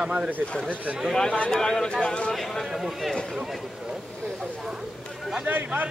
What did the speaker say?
Madre que esto es este, entonces. Está muy feo esto lo que has dicho, ¿eh?